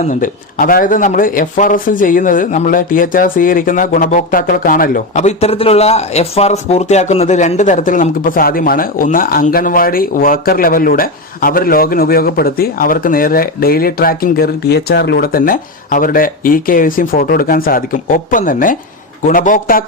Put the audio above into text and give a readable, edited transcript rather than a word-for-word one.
ഉണ്ട്. അതായത് നമ്മൾ FRS ചെയ്യുന്നത് നമ്മൾ THR സ്വീകരിക്കുന്ന ഗുണഭോക്താക്കൾക്കാണല്ലോ. അപ്പോൾ ഇത്തരത്തിലുള്ള FRS പൂർത്തിയാക്കുന്നത് രണ്ട് തരത്തിൽ നമുക്കിപ്പോൾ സാധ്യമാണ്. ഒന്ന്, അംഗൻവാടി വർക്കർ ലെവലിലൂടെ അവർ ലോഗിൻ ഉപയോഗപ്പെടുത്തി അവർക്ക് നേരെ ഡെയിലി ട്രാക്കിംഗ് കയറി THRിലൂടെ തന്നെ അവരുടെ eKYC photo എടുക്കാൻ സാധിക്കും. ഒപ്പം തന്നെ ഗുണഭോക്താക്കൾ.